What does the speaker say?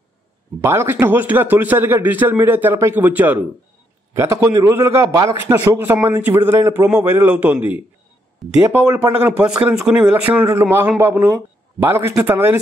బాలకృష్ణ హోస్ట్గా తొలిసారిగా digital media తెరపైకి వచ్చారు. గత కొన్ని రోజులుగా బాలకృష్ణ షోకు సంబంధించి విడుదలైన ప్రోమో వైరల్ అవుతోంది. దీపావళి పండుగను పురస్కరించుకుని విలక్షణ నటుడు మోహన్ బాబును బాలకృష్ణ తనదైన